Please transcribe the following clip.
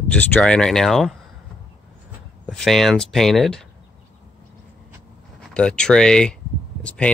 Just drying right now. The fan's painted. The tray is painted.